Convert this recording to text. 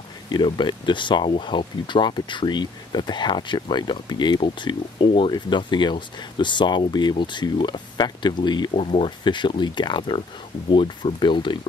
You know, but the saw will help you drop a tree that the hatchet might not be able to, or if nothing else, the saw will be able to effectively or more efficiently gather wood for building.